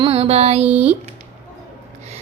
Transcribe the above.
बाई.